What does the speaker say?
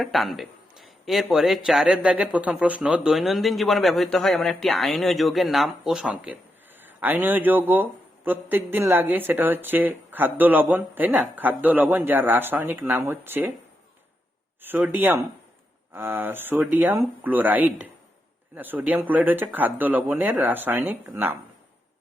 টানবে। এরপরে চারের দাগের প্রথম প্রশ্ন, দৈনন্দিন জীবনে ব্যবহৃত হয় এমন একটি আয়নীয় যৌগের নাম ও সংকেত। আয়নীয় যৌগ প্রত্যেক দিন লাগে, সেটা হচ্ছে খাদ্য লবণ, তাই না? খাদ্য লবণ, যার রাসায়নিক নাম হচ্ছে সোডিয়াম ক্লোরাইড, তাই না? সোডিয়াম ক্লোরাইড হচ্ছে খাদ্য লবণের রাসায়নিক নাম।